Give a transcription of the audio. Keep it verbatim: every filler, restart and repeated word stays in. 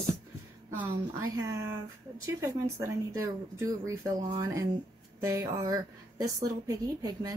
Um, I have two pigments that I need to do a refill on, and they are this little piggy pigment.